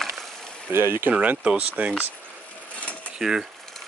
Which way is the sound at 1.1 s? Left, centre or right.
Right.